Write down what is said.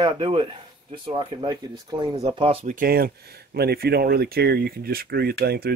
I do it, just so I can make it as clean as I possibly can. I mean, if you don't really care, you can just screw your thing through.